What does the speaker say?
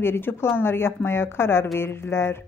Verici planlar yapmaya karar verirler.